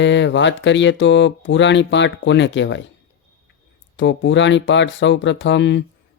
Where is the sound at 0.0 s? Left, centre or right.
Left.